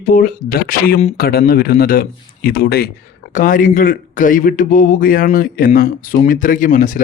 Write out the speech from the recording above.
ഇപ്പോൾ ദക്ഷയും കടന്നു വരുന്നത്. ഇതോടെ കാര്യങ്ങൾ കൈവിട്ടു പോവുകയാണ് എന്ന് സുമിത്രയ്ക്ക്.